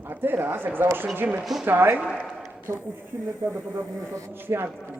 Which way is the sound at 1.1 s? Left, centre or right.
Right.